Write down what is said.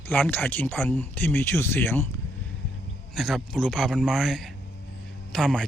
ร้านขายกิ่งพันธุ์ที่มีชื่อเสียง นะครับบุรพาพันไม้ ท่าใหม่